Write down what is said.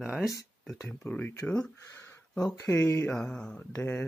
Nice, the temperature. Okay, then.